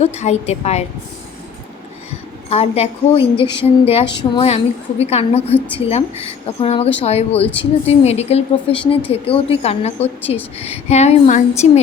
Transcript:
থাইতে পায়ের। আর দেখো, ইঞ্জেকশন দেওয়ার সময় আমি খুবই কান্না করছিলাম। তখন আমাকে সবাই বলছিল, তুই মেডিকেল প্রফেশনে থেকেও তুই কান্না করছিস। হ্যাঁ, আমি মানছি।